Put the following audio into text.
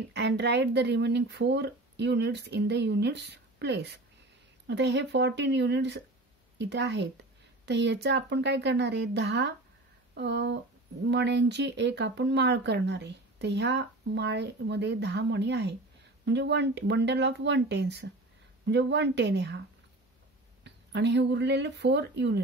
And write the remaining four units in the units place. आता हे 14 units इथे आहेत, तर ह्याचं आपण काय करणार आहे? 10 मण्यांची एक आपण माळ करणार आहे. तर ह्या माळेमध्ये 10 मणी आहे, म्हणजे one bundle of one tens, म्हणजे 110 आहे हा. आणि हे उरलेले फोर युनिट.